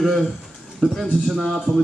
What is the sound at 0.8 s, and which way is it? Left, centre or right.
Speech, centre.